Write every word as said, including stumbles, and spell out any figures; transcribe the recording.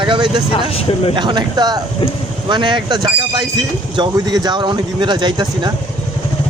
জায়গা পাইতেছি না। এখন একটা মানে একটা জায়গা পাইছি, জগ ওইদিকে যাওয়ার অনেক দিন ধরে যাইতাছি না।